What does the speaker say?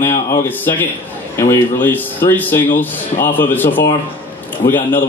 Now August 2nd, and we've released 3 singles off of it so far. We got another